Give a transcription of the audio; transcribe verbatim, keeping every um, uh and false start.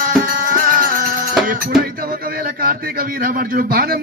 ఎప్పుడైతే ఒకవేళ కార్తీక వీరవర్జుడు బాణం.